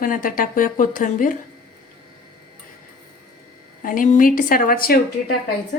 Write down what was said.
पण आता टाकूया कोथिंबीर आणि मीठ सर्वात शेवटी टाकायचं.